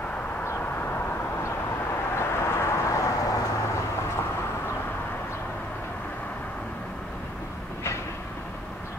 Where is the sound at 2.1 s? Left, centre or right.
Left.